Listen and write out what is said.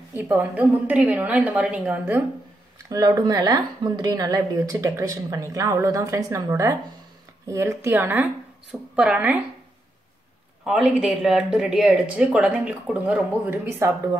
இப்போ வந்து முந்திரி வேணும்னா இந்த மாதிரி நீங்கள் வந்து லட்டு மேலே முந்திரி நல்லா இப்படி வச்சு டெக்கரேஷன் பண்ணிக்கலாம். அவ்வளோதான் ஃப்ரெண்ட்ஸ், நம்மளோட ஹெல்த்தியான சூப்பரான ஆளி விதை லட்டு ரெடி ஆகிடுச்சு. குழந்தைங்களுக்கு கொடுங்க, ரொம்ப விரும்பி சாப்பிடுவாங்க.